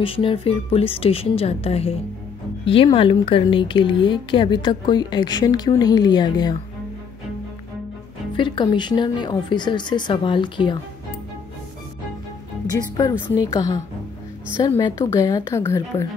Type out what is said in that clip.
Commissioner फिर police station जाता है ये मालूम करने के लिए कि अभी तक कोई एक्शन क्यों नहीं लिया गया। फिर कमिश्नर ने ऑफिसर से सवाल किया, जिस पर उसने कहा, सर मैं तो गया था घर पर।